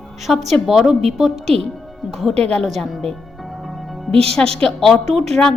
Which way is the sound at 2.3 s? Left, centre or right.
Left.